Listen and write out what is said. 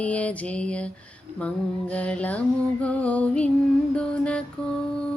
జయ మంగళము గోవిందునకు.